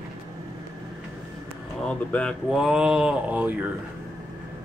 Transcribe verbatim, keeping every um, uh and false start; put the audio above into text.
All the back wall, all your